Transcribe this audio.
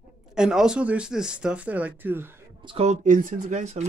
And also there's this stuff that I like to, it's called incense, guys. I don't